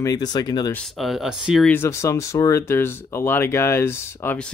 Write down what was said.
Make this like another a series of some sort. There's a lot of guys obviously.